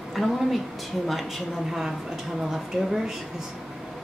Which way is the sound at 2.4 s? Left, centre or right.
Centre.